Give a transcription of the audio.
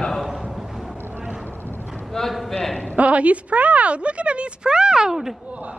Good Finn. Oh, he's proud. Look at him, he's proud.